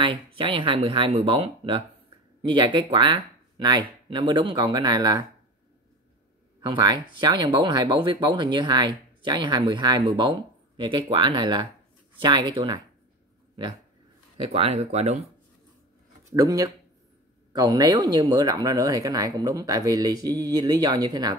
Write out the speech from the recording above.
6 nhân 2 12 14. Được. Như vậy kết quả này nó mới đúng, còn cái này là không phải. 6 nhân 4 là 24, viết 4 thì như 2, 6 nhân 2 12 14. Thì kết quả này là sai cái chỗ này. Được. Kết quả này kết quả đúng. Đúng nhất. Còn nếu như mở rộng ra nữa thì cái này cũng đúng, tại vì lý do như thế nào?